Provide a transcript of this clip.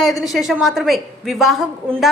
ശേഷം മാത്രമേ വിവാഹം.